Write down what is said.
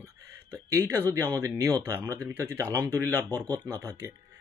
তো এইটা যদি আমাদের নিয়ত হয়, আমাদের ভিতরে যদি আলহামদুলিল্লাহর বরকত না থাকে,